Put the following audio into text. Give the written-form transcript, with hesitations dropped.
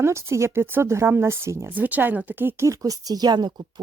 Баночці є 500 грам насіння. Звичайно, такій кількості я не купую.